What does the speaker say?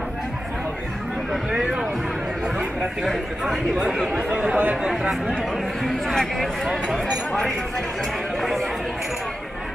Prácticamente.